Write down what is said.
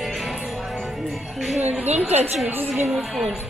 Don't touch me, just give me food.